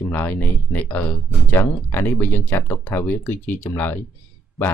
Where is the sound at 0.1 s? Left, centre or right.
Left.